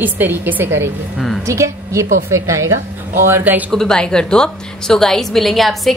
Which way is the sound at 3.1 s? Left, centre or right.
Right.